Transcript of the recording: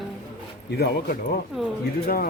இது அவகடோ, இதுதான்.